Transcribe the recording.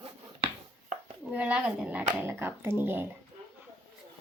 वेळ लागेल त्याला लाटायला, कापताना घ्यायला.